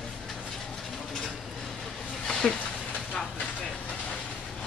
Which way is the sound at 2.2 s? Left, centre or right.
Centre.